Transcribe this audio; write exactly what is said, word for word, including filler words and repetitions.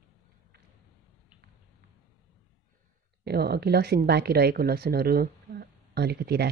यो अघि लसुन बाँकी रहेको लसुनहरू अलिकति राख।